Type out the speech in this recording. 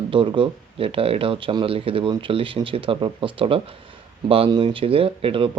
দৈর্ঘ্য যেটা, এটা হচ্ছে আমরা লিখে দেবো 39 ইঞ্চি। তারপর প্রস্থটা 52 ইঞ্চি দিয়ে এটার উপর।